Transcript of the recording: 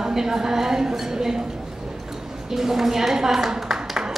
Aunque no nada era imposible. Y mi comunidad de paso.